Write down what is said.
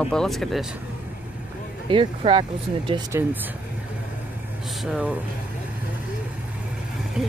But let's get this. I hear crackles in the distance. So.